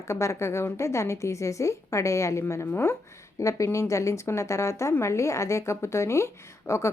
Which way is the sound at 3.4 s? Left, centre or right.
Left.